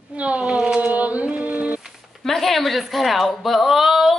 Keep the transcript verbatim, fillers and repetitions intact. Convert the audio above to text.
No, my camera just cut out, but oh.